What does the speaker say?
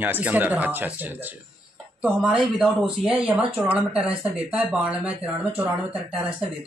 इसके अंदर। अच्छा। तो हमारा ये विदाउट ओसी है, ये हमारा 94 टेराहर्ट्ज तक देता है, 92, 93, 94 टेराहर्ट्ज तक देता है।